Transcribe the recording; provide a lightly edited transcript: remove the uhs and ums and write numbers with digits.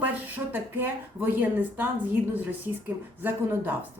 Перше, що таке воєнний стан згідно з російським законодавством?